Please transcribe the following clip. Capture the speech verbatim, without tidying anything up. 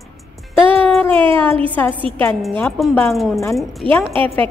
Terrealisasikannya pembangunan yang efektif.